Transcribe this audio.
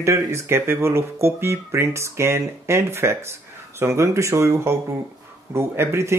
Printer is capable of copy, print, scan and fax. So I'm going to show you how to do everything.